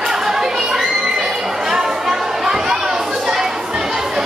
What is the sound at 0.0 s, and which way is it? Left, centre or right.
Chatter, centre.